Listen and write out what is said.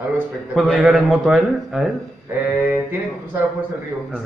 Algo espectacular. ¿Puedo llegar en moto a él? ¿A él? Tiene que cruzar a fuerza el río.